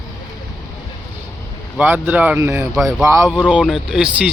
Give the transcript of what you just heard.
વાદરા ને ભાઈ વાવરો ને એસી.